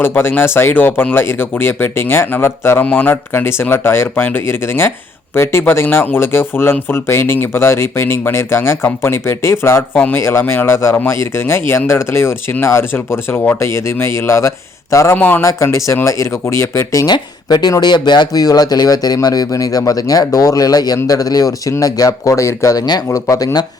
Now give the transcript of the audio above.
உங்களுக்கு பார்த்தீங்கன்னா சைடு ஓப்பனில் இருக்கக்கூடிய பெட்டிங்க. நல்லா தரமான கண்டிஷனில் டயர் பாயிண்ட் இருக்குதுங்க. பெட்டி பார்த்தீங்கன்னா உங்களுக்கு full and full painting இப்போ தான் ரீபெயிண்டிங் பண்ணியிருக்காங்க. கம்பெனி பெட்டி, பிளாட்ஃபார்மு எல்லாமே நல்லா தரமாக இருக்குதுங்க. எந்த இடத்துலையும் ஒரு சின்ன அரிசல் பொரிசல் ஓட்டை எதுவுமே இல்லாத தரமான கண்டிஷனில் இருக்கக்கூடிய பெட்டிங்க. பெட்டியினுடைய பேக் வியூலாம் தெளிவாக தெரியுமா வியூ பண்ணிக்கிறேன் பார்த்துங்க. டோர்ல எல்லாம் எந்த இடத்துலையும் ஒரு சின்ன கேப் கூட இருக்காதுங்க. உங்களுக்கு பார்த்தீங்கன்னா.